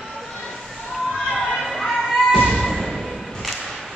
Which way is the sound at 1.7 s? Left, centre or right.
Centre.